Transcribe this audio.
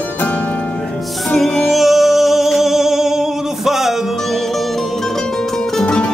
Sou do fado.